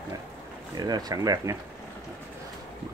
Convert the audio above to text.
Đấy, rất là trắng đẹp nhé.